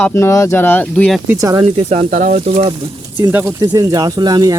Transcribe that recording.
আপনারা যারা 2-1 পিস চারা নিতে চান তারা হয়তো বা চিন্তা করতেছেন যে আসলে আমি